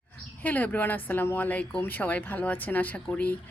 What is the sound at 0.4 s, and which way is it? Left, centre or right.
Speech, left.